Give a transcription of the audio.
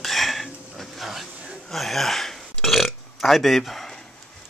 Oh yeah. Hi, babe.